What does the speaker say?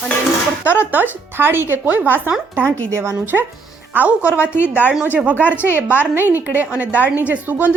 અને એની ઉપર તરત જ થાળી કે કોઈ વાસણ ઢાંકી દેવાનું છે. આવું કરવાથી દાળનો જે વઘાર છે એ બહાર નહીં નીકળે અને દાળની જે સુગંધ